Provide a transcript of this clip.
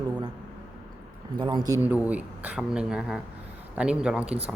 รู้นะ ผมจะลองกินดูอีกคำหนึ่งนะฮะ ตอนนี้ผมจะลองกินสอง